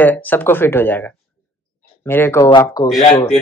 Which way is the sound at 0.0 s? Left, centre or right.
Centre.